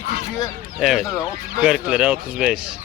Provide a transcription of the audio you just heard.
Küçüğü Evet. 40 lira, 35 40 lira 35.